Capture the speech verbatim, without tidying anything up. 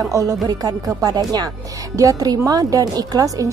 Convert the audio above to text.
Allah berikan kepadanya. Dia terima dan ikhlas.